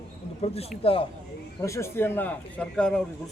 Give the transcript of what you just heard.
ಒಂದು ಪ್ರತಿಷ್ಠಿತ ಪ್ರಶಸ್ತಿಯನ್ನು ಸರ್ಕಾರ ಅವರಿಗೆ.